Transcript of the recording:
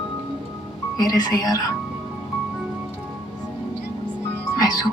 मेरे सैयारा। मैं।